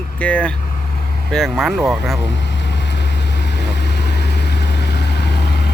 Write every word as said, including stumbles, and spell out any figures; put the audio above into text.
แก แป้งมันออกนะครับผม นี่ครับ